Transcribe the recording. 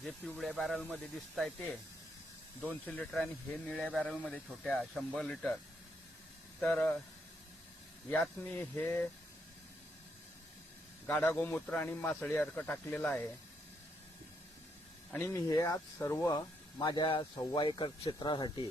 जे पिवळ्या बॅरलमध्ये दिसत आहे ते 200 लिटर आणि हे निळ्या बॅरलमध्ये छोट्या 100 लिटर. तर यात मी हे गाडा गोमूत्र आणि मासळी अर्क टाकलेला आहे आणि मी हे आज सर्व माझ्या 1.25 एकर क्षेत्रासाठी.